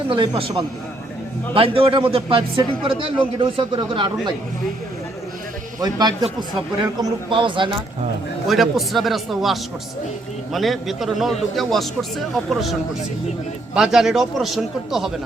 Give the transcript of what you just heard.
নাহলে এই পাশে বান্ধে বান্ধে ওইটার মধ্যে পাইপ সেটিং করে দেয়, লঙ্গিটা উঁচা করে করে আড়ন নাই, ওই পাইপ দিয়ে প্রস্রাব করে, এরকম লোক পাওয়া যায় না। ওইটা প্রস্রাবের রাস্তা ওয়াশ করছে, মানে ভিতরে নল ঢুকে ওয়াশ করছে, অপারেশন করছে। বা জান এটা অপারেশন করতে হবে না।